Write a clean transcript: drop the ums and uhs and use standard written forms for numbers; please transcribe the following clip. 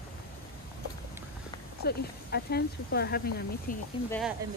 So if at times people are having a meeting in there and